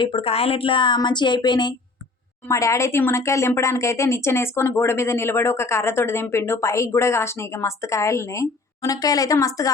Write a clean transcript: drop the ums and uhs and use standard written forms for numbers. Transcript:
ఇప్పుడు కాయలు ఎట్లా మంచిగా అయిపోయినాయి. మా డాడీ అయితే మునక్కాయలు తెంపడానికి అయితే నిచ్చెన వేసుకొని గోడ మీద నిలబడి ఒక కర్రతోటి తెంపిండు. పైకి కూడా కాసినాయి ఇక మస్తు కాయలున్నాయి. మునక్కాయలు అయితే మస్తు.